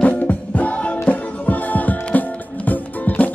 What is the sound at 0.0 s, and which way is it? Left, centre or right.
Music, left.